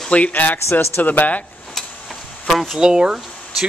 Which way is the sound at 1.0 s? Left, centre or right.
Left.